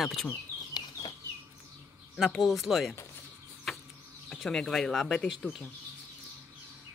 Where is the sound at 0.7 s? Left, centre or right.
Left.